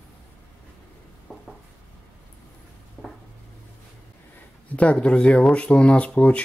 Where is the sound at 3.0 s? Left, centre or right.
Left.